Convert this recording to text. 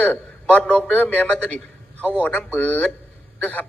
อบอสนกเด้อแม่มาตะดิเขาบอกน้ำเบิดนะครับ